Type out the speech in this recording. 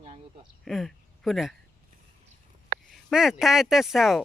ย่างอยู่ตัว เออ พุ้นน่ะ มาถ่ายแต่เช้า